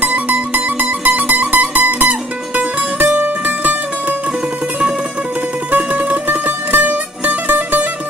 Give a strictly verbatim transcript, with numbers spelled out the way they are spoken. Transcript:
(no speech)